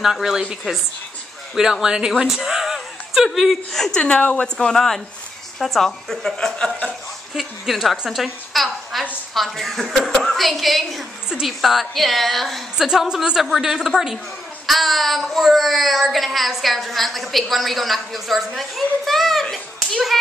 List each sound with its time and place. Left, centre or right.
0.0 s a woman's voice: centre
3.7 s speech: centre
4.0 s a woman's voice: left
7.3 s a woman's voice: centre
8.1 s a sound: centre
9.3 s a woman's voice: centre
12.7 s a woman's voice: centre